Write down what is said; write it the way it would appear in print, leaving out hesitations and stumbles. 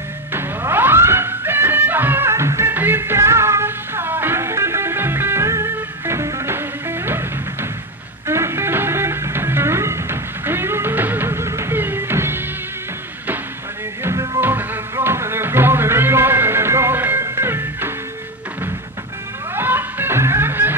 Oh, I said it hurts me deep down inside. When you hear me moaning and groaning and groaning and groaning and groaning. Oh, I said it hurts me.